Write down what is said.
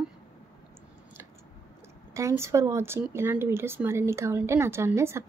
Thanks for watching. ఇలాంటి videos మరిన్ని కావాలంటే నా ఛానల్ని.